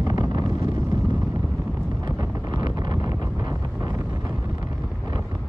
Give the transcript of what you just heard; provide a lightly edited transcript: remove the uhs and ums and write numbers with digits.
(no speech)